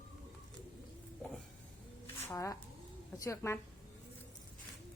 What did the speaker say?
พอละเอาเชือกมัด